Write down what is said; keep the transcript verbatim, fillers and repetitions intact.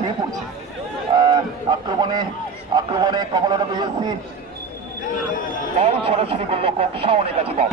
পড়ছে। আক্রমণে আক্রমণে কমলানগর এসসি, বল সরাসরি গোলরক্ষক শাওনের কাছে বল।